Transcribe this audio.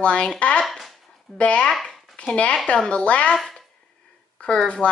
Line up, back, connect on the left, curved line.